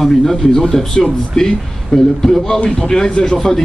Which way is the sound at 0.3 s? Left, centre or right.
Centre.